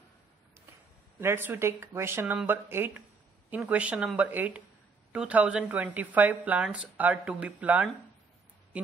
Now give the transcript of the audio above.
Let's we take question number 8. In question number 8, 2025 plants are to be planted in.